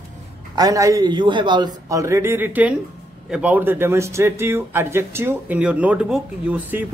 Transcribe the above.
And you have already written about the demonstrative adjective in your notebook. You see.